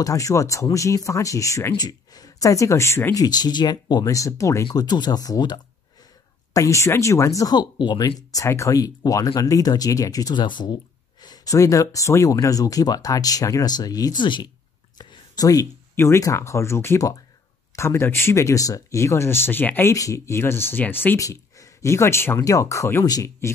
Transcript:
它需要重新发起选举，在这个选举期间，我们是不能够注册服务的。等选举完之后，我们才可以往那个 leader 节点去注册服务。所以呢，我们的 Zookeeper 它强调的是一致性。所以 Eureka 和 Zookeeper 它们的区别就是一个是实现 AP，一个是实现 CP，一个强调可用性，一。